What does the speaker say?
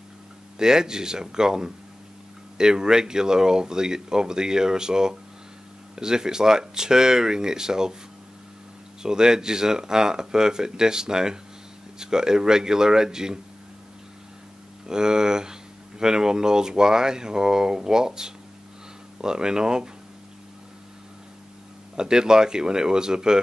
The edges have gone irregular over the year or so, as if it's like tearing itself. So the edges aren't a perfect disc now. It's got irregular edging. If anyone knows why or what, let me know. I did like it when it was a perfect.